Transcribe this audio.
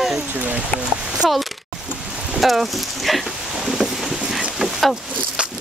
Picture right there. Call. Oh. Oh.